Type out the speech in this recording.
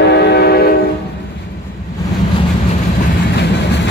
(no speech)